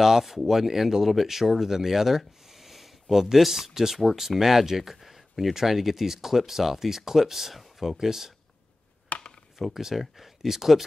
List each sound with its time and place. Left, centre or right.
0.0 s speech: centre
4.9 s a sound: centre
5.5 s speech: centre
8.0 s speech: centre
9.1 s a sound: left
9.8 s speech: centre